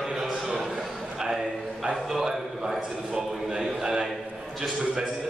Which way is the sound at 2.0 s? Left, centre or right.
Centre.